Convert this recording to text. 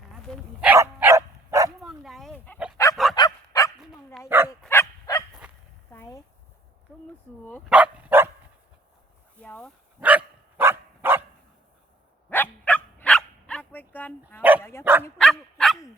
หาเบิ่งอีก อยู่หมองใด อยู่หมองใดอีก ใส่ ซุ้มมือสู เดี๋ยว พักไว้ก่อนเอาเดี๋ยวอย่าเพิ่งอย่าเพิ่งลูกอย่าเพิ่ง